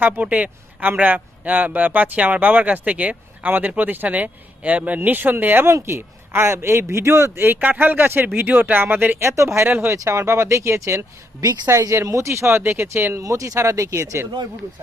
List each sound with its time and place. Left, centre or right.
0.0 s a man's voice: right
9.2 s speech: right
9.6 s speech: right
9.9 s speech: right
11.7 s speech: right
13.2 s speech: right